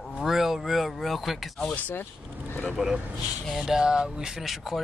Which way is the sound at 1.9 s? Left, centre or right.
Left.